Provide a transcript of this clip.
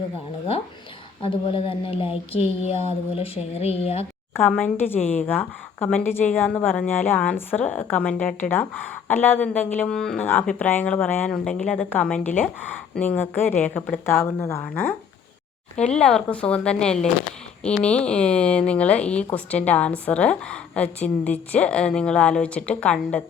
കാണുക. അതുപോലെ തന്നെ ലൈക്ക് ചെയ്യുക, അതുപോലെ ഷെയർ ചെയ്യുക, കമൻറ്റ് ചെയ്യുക. കമൻറ്റ് ചെയ്യുക എന്ന് പറഞ്ഞാൽ ആൻസർ കമൻറ്റായിട്ടിടാം. അല്ലാതെ എന്തെങ്കിലും അഭിപ്രായങ്ങൾ പറയാനുണ്ടെങ്കിൽ അത് കമൻറ്റിൽ നിങ്ങൾക്ക് രേഖപ്പെടുത്താവുന്നതാണ്. എല്ലാവർക്കും സുഖം തന്നെയല്ലേ? ഇനി നിങ്ങൾ ഈ ക്വസ്റ്റ്യന്റെ ആൻസർ ചിന്തിച്ച് നിങ്ങൾ ആലോചിച്ചിട്ട് കണ്ടെത്തുക.